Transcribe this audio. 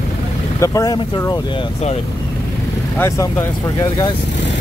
The perimeter road, yeah, sorry. I sometimes forget, guys.